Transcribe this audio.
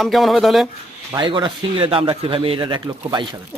দাম কেমন হবে তাহলে? ভাই গোটা সিঙ্গেলের দাম রাখছি ভাই আমি এটার 1,22,000।